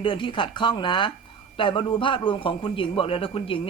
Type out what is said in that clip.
เดือนที่ขัดข้องนะ แต่มาดูภาพรวมของคุณหญิงบอกเลยนะคุณหญิง